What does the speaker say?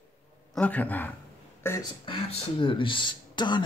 Look at that. It's absolutely stunning.